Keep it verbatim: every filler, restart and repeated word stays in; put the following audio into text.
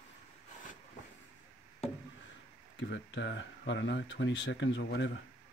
Give it, uh, I don't know, twenty seconds or whatever.